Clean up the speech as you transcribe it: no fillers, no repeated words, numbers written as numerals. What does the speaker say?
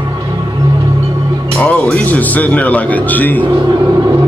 Oh, he's just sitting there like a G.